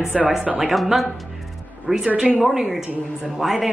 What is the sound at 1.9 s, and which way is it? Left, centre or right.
Speech, right.